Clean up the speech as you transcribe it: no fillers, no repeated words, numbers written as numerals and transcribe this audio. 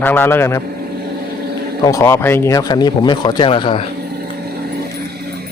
ทางร้านแล้วกันครับ ต้องขออภัยจริงๆครับคันนี้ผมไม่ขอแจ้งราคา